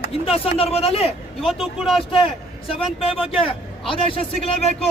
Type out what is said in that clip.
ಇಂಥ ಸಂದರ್ಭದಲ್ಲಿ ಇವತ್ತು ಕೂಡ ಅಷ್ಟೇ 7 ಪೇ ಬಗ್ಗೆ ಆದೇಶ ಸಿಗಲೇಬೇಕು.